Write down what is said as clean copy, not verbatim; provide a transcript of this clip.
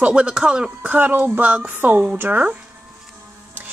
But with a Cuttlebug folder.